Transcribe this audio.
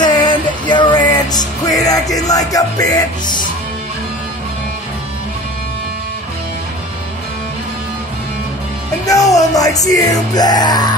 And you're rich, quit acting like a bitch. And no one likes you, blah.